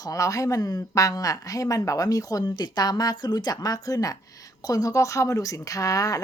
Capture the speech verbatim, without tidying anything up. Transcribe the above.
ของเราให้มันปังอะให้มันแบบว่ามีคนติดตามมากขึ้นรู้จักมากขึ้นอะคนเขาก็เข้ามาดูสินค้า